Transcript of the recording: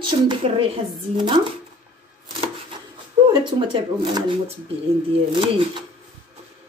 تشم ديك الريحة الزينة. وهانتوما تابعوا معنا المتبعين ديالي.